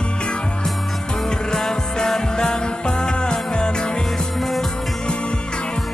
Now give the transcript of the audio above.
Murah sandang pangan wis mesti.